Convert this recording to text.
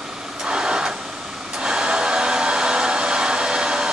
(no speech)